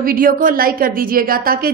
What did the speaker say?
Video को like कर दीजिएगा ताकि।